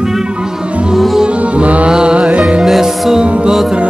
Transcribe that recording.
Mai nessun potrà.